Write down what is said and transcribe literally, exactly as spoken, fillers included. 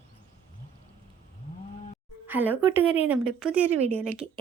Hello കൂട്ടുകാരെ, നമ്മുടെ പുതിയൊരു വീഡിയോയിലേക്ക്.